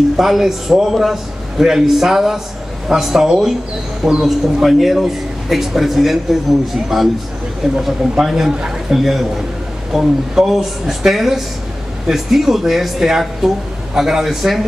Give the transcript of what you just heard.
Principales obras realizadas hasta hoy por los compañeros expresidentes municipales que nos acompañan el día de hoy. Con todos ustedes, testigos de este acto, agradecemos.